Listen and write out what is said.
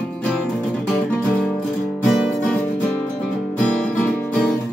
(no speech)